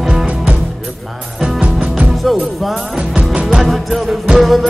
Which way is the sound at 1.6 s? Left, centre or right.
Right.